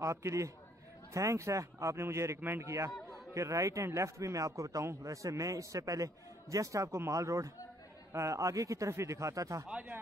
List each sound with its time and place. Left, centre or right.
0.0 s a man's voice: right